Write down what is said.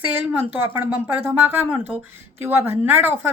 Sale म्हणतो आपण, bumper धमाका म्हणतो किंवा भन्नाट ऑफर.